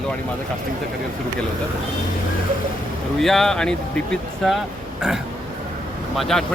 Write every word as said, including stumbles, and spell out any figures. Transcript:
आणि माझं कास्टिंगचं करिअर सुरू केलं होतं. रुया आणि डीपीचा माझ्या आठवणी.